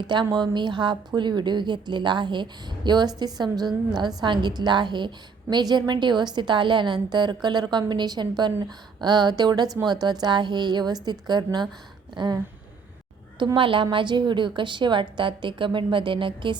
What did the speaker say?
त्यामुळं मी हा फुल व्हिडिओ घेतलेला आहे, व्यवस्थित समजून सांगितलं आहे. मेजरमेंट व्यवस्थित आल्यानंतर कलर कॉम्बिनेशन पण तेवढंच महत्त्वाचं आहे व्यवस्थित करणं. तुम्हाला माझे व्हिडिओ कसे वाटतात ते कमेंटमध्ये नक्की.